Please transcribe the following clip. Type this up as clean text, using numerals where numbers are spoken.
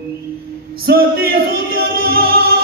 ಸತಿ ಸುತರು.